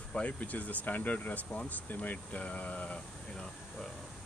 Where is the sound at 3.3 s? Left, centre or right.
Centre.